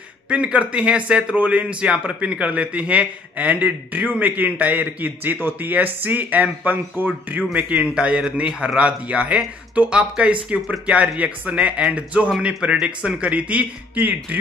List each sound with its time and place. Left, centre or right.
0.3 s a man's voice: centre